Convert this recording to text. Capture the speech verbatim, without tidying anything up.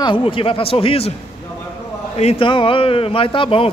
Na rua aqui, vai pra Sorriso. Então, mas tá bom.